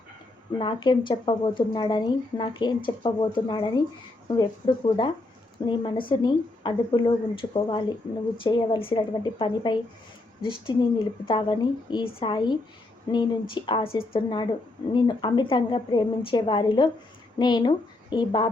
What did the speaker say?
నాకేం చెప్పబోతున్నాడని, నాకేం చెప్పబోతున్నాడని నువ్వెప్పుడు కూడా నీ మనసుని అదుపులో ఉంచుకోవాలి. నువ్వు చేయవలసినటువంటి పనిపై దృష్టిని నిలుపుతావని ఈ సాయి నీ నుంచి ఆశిస్తున్నాడు. నిన్ను అమితంగా ప్రేమించే వారిలో నేను ఈ బాబా.